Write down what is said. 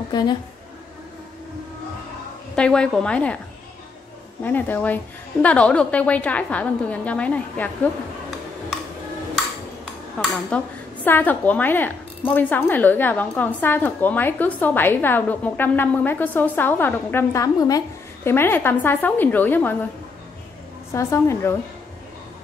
Ok nhé. Tay quay của máy này ạ. Máy này tay quay. Chúng ta đổ được tay quay trái phải bình thường dành cho máy này, gạt cướp. Hoạt động tốt. Xa thật của máy này ạ. Mô pin sóng này lưỡi gà vẫn còn. Xa thật của máy cước số 7 vào được 150m, cước số 6 vào được 180m. Thì máy này tầm size 6.500 nha mọi người. Size 6.500.